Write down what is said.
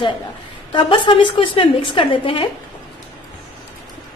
जाएगा। तो अब बस हम इसको इसमें मिक्स कर देते हैं।